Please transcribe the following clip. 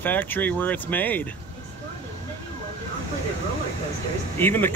Factory where it's made. Even the